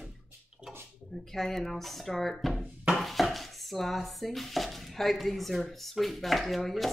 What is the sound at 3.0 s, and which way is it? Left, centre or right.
Chopping, centre.